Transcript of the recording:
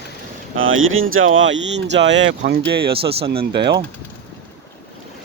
1인자와 2인자의 관계였었는데요.